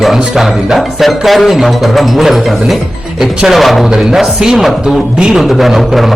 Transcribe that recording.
ಅನುಷ್ಠಾನದಿಂದ ಸರ್ಕಾರಿ ನೌಕರರ ಮೂಲ ವೇತನದಲ್ಲಿ ಹೆಚ್ಚಳವಾಗುವುದರಿಂದ ಸಿ ಮತ್ತು ಡಿ ವೃಂದದ ನೌಕರರ.